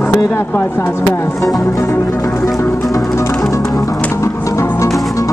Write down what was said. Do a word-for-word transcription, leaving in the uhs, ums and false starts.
Say that five times fast.